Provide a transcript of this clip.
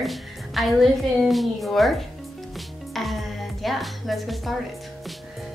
I live in New York, and yeah, let's get started.